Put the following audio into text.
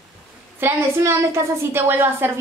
Fran, decime dónde estás así te vuelvo a hacer.